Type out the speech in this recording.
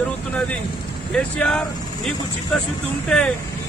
జరుగుతున్నది. కేసీఆర్, నీకు చిత్తశుద్ధి ఉంటే